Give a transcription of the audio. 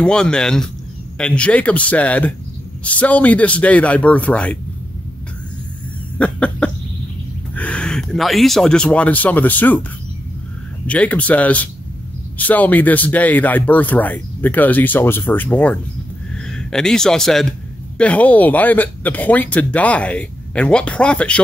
One then, and Jacob said, "Sell me this day thy birthright." Now Esau just wanted some of the soup. Jacob says, "Sell me this day thy birthright," because Esau was the firstborn. And Esau said, "Behold, I am at the point to die, and what profit shall